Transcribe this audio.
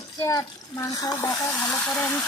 আর মাংস দেখো ভালো করে আমি।